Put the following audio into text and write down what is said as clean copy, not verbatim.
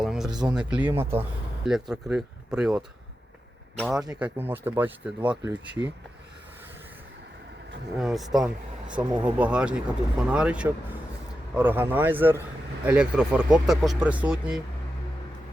Зони клімата, електропривод багажника, як ви можете бачити, два ключі. Стан самого багажника, тут фонаричок, органайзер, електрофаркоп також присутній.